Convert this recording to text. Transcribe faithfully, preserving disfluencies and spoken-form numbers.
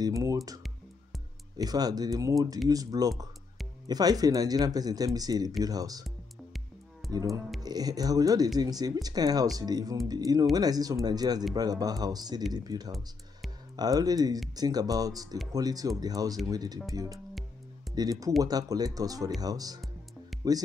Mold. In fact, they dey mold, use block. In fact, if a Nigerian person tell me say they build house, you know, I go just dey think say which kind of house you dey even build. You know, when I see some Nigerians dey brag about house, say they dey build house, I always dey think about the quality of the housing wey they dey build. They dey put water collectors for the house. Wetin.